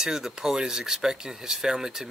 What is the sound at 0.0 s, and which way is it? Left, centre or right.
Speech, centre.